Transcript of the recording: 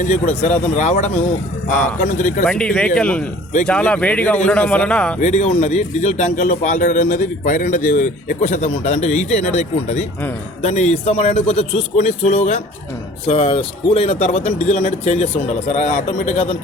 చేయకూడదు సార్. అతను రావడం అక్కడ నుంచి ఇక్కడ బండి వెహికల్ చాలా వేడిగా ఉండడం వలన వేడిగా ఉన్నది. డీజిల్ ట్యాంకర్లో ఆల్రెడీ అనేది ఫైర్ అనేది ఎక్కువ శాతం ఉంటుంది, అంటే హీట్ అనేది ఎక్కువ ఉంటుంది. దాన్ని ఇస్తామనేది కొంచెం చూసుకొని స్లోగా స్కూల్ అయిన తర్వాత డీజిల్ అనేది చేంజ్ చేస్తూ ఉండాలి సార్. ఆటోమేటిక్గా అతను.